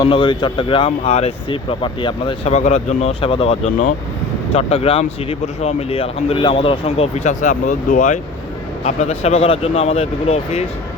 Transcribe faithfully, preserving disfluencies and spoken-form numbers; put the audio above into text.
নগরী চট্টগ্রাম আর S C property আপনাদের সেবা করার জন্য, সেবা দেওয়ার জন্য চট্টগ্রাম সিটি পৌরসভা মিলিয়ে আলহামদুলিল্লাহ আমাদের অসংখ্য অফিস আছে। আপনাদের দোয়ায় আপনাদের সেবা করার জন্য আমাদের এতগুলো অফিস।